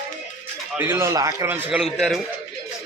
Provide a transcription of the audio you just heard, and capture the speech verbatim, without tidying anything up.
మిగిలిన వాళ్ళు ఆక్రమించగలుగుతారు.